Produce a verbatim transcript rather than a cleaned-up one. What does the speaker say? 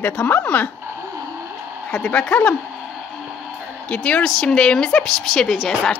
De tamam mı? Hadi bakalım. Gidiyoruz şimdi evimize, piş piş edeceğiz artık.